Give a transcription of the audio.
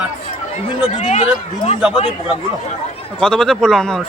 বিভিন্ন দুদিন ধরে, দুদিন যাবত এই প্রোগ্রামগুলো হয়। কত বছর পড়লো অনুষ্ঠান?